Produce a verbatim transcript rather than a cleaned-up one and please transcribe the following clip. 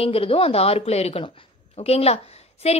ஏங்கிறதும் அந்த ஆருக்குள்ளே இருக்கணும். ஓகேங்களா? சரி.